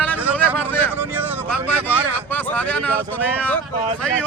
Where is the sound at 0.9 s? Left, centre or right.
Centre.